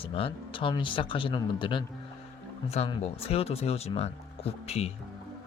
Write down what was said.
처음 시작하시는 분들은 항상 뭐 새우도 새우지만 구피.